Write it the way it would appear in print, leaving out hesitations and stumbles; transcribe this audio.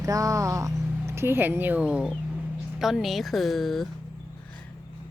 ก็ ที่เห็นอยู่ ต้นนี้คือ